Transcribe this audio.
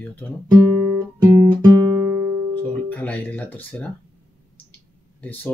Medio tono, sol al aire la tercera, de sol.